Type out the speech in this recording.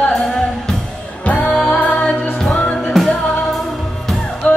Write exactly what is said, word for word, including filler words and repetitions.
I just want the love.